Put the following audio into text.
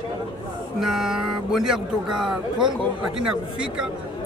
Na bondia kutoka Kongo, lakini hakufika.